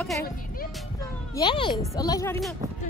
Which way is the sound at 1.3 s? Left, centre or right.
Centre.